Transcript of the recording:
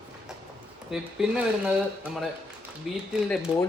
പിന്നെ വരുന്നത് നമ്മുടെ ബീറ്റിലിന്റെ ബോൾ.